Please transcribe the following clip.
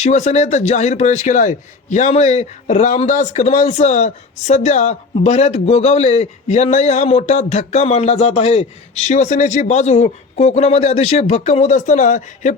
शिवसेनेत जाहीर प्रवेश केला आहे. यामुळे रामदास कदमांसह सध्या भरत गोगावले यांनाही हा मोठा धक्का मानला जात आहे. शिवसेनेची बाजू कोकणामध्ये अतिशय भक्कम होत असताना हे.